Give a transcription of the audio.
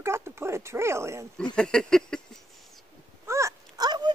Forgot to put a trail in. I would.